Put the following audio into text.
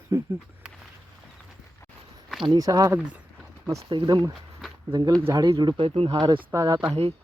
आणि असा हा मस्त एकदम जंगल झाडे झुडपातून हा रस्ता जात आहे.